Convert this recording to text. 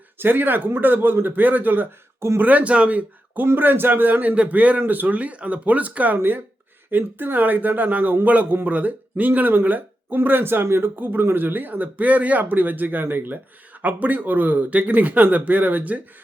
சரிடா கும்பிட்டது போதும் என்ற பேரை சொல்கிற கும்புறேன் சாமி கும்புறேன் சாமி தான் என்ற பேர் என்று சொல்லி அந்த போலீஸ்காரனையே எத்தனை நாளைக்கு தாண்டா நாங்கள் உங்களை கும்பிட்றது, நீங்களும் எங்களை கும்புறேன் சாமி என்று கூப்பிடுங்கன்னு சொல்லி அந்த பேரையே அப்படி வச்சுருக்காங்க. அப்படி ஒரு டெக்னிக்காக அந்த பேரை வச்சு.